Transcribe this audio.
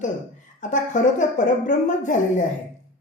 आता खरं तर परब्रह्मच झालेले आहेत.